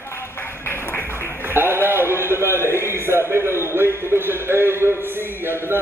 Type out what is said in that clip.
And now, ladies and gentlemen, he's a middleweight division AUC and.